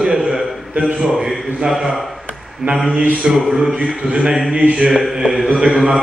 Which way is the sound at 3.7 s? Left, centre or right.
Right.